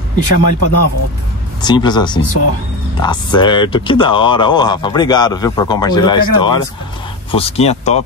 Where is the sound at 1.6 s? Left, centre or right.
Centre.